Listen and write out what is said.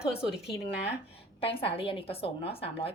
ทวนสูตรอีกทีหนึ่งนะ แป้งสาลีอเนกประสงค์เนาะ300